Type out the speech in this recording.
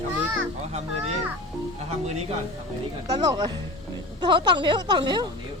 เอามือเอาทำมือนี้เอาทำมือนี้ก่อนทำมือนี้ก่อน ตลกอ่ะ เขาสองนิ้วสองนิ้ว สองนิ้ว